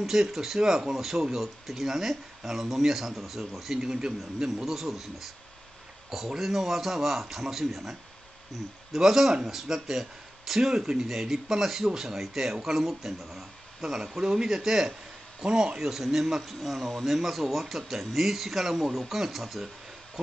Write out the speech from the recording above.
政府としては、この商業的なね、飲み屋さんとかそういう新宿に興味で戻そうとします。これの技は楽しみじゃない？うん。で、技があります。だって、強い国で立派な指導者がいて、お金持ってんだから。だからこれを見てて、この、要するに年末終わっちゃって、年始からもう6ヶ月経つ。こ